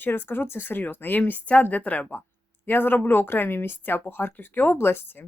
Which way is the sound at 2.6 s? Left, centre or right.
Left.